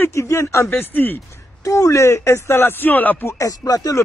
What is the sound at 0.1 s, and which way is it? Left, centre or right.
Speech, left.